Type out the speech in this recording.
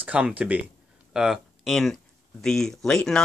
Come to be? In the late